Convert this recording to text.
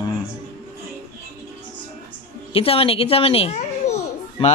Kinsa man ni? Kinsa man ni?